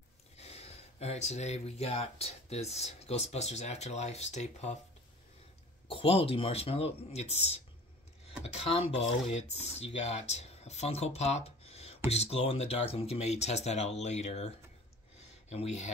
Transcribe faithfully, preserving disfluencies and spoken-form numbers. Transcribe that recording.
All right, today we got this Ghostbusters Afterlife Stay Puft Quality Marshmallow. It's a combo. It's you got a Funko Pop, which is glow in the dark, and we can maybe test that out later. And we have